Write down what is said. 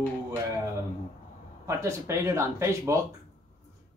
Who participated on Facebook.